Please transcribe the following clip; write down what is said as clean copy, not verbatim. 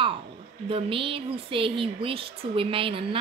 The man who said he wished to remain anonymous.